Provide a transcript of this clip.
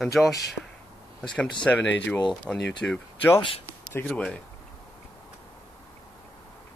And Josh has come to serenade you all on YouTube. Josh, take it away.